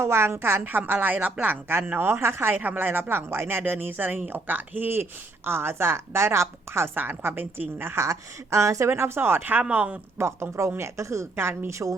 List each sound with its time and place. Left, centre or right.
0.0 s a woman's voice: right
3.6 s a woman's voice: right
8.0 s speech: right
8.9 s a woman's voice: right
9.7 s speech: centre
10.2 s a woman's voice: right